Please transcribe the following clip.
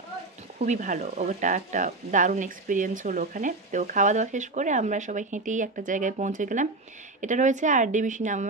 খুবই ভালো, ওটা একটা দারুণ এক্সপিরিয়েন্স হলো ওখানে। তো খাওয়া দাওয়া শেষ করে আমরা সবাই হেঁটেই একটা জায়গায় পৌঁছে গেলাম। এটা রয়েছে RDBC নাম।